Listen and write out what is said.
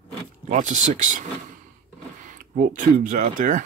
Lots of 6-volt tubes out there.